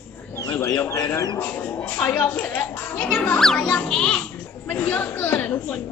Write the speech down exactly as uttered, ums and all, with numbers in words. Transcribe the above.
ไม่ไหวยอมแพ้ได้ ขอยอมแพ้ เนี่ยจะบอกขอยอมแพ้ มันเยอะเกินอ่ะทุกคน